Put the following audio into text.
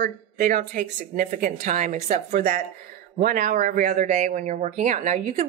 They don't take significant time except for that 1 hour every other day when you're working out. Now, you could